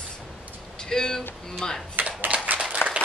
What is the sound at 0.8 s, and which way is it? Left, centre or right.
Speech, left.